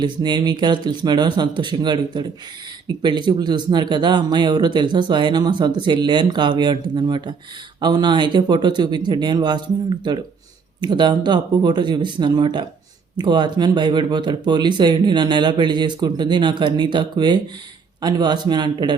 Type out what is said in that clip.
నేను మీకు ఎలా తెలుసు మేడం అని సంతోషంగా అడుగుతాడు. నీకు పెళ్లి చూపులు చూస్తున్నారు కదా, అమ్మాయి ఎవరో తెలుసా, స్వయాన మా సొంత చెల్లె అని కావ్య అంటుందన్నమాట. అవునా, అయితే ఫోటో చూపించండి అని వాచ్మెన్ అడుగుతాడు. ఇంకా దాంతో అప్పు ఫోటో చూపిస్తుంది అనమాట. ఇంకా వాచ్మెన్ భయపడిపోతాడు. పోలీస్ అయ్యండి నన్ను ఎలా పెళ్లి చేసుకుంటుంది, నాకు అన్నీ తక్కువే అని వాచ్మెన్ అంటాడు.